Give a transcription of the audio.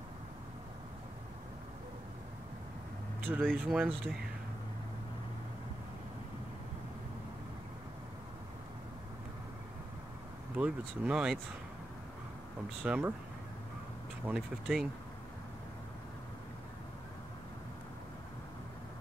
Today's Wednesday. I believe it's the 9th of December, 2015.